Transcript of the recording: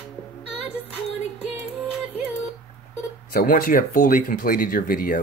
So once you have fully completed your video,